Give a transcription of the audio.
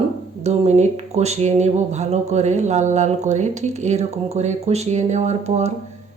2 minute কষিয়ে নেব ভালো করে, লাল লাল করে। ঠিক এরকম করে কষিয়ে নেওয়ার পর।